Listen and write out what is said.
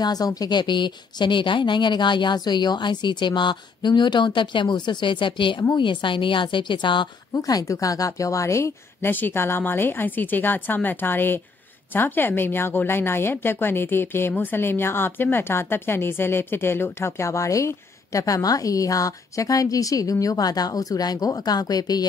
ဆုံးဖြစ်ခဲ့ပြီး ယနေ့တိုင် နိုင်ငံတကာရာဇဝတ်ရုံး ICJ မှာ လူမျိုးတုံးတပ်ဖြတ်မှုစွပ်စွဲချက်ဖြင့် အမှုရင်ဆိုင်နေရဆဲဖြစ်ကြောင်း ဦးခိုင်သုခကပြောပါတယ်။ လက်ရှိကာလမှာလည်း ICJ ကချမှတ်ထားတဲ့ ကြားဖြတ်အမိန့်များကို လိုက်နာရန်ပျက်ကွက်နေသည့်အပြင် မွတ်စလင်များအား ပစ်မှတ်ထားသတ်ဖြတ်နေဆဲလည်းဖြစ်တယ်လို့ ထောက်ပြပါတယ်။ တစ်ဖက်မှာ AA ဟာ ရခိုင်ပြည်ရှိ လူမျိုးဘာသာအုပ်စုတိုင်းကို အကာအကွယ်ပေးရ